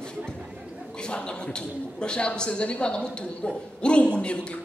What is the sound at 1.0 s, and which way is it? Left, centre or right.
A woman's voice, centre.